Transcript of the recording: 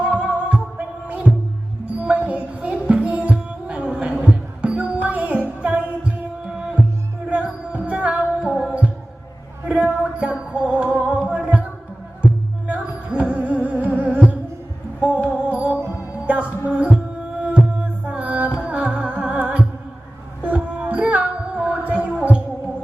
เป็นมิตร ไม่คิดทิ้ง ด้วยใจจริง รักเจ้า เราจะขอรับ นับถือ ขอ จับมือ สาบาน ถึงเราจะอยู่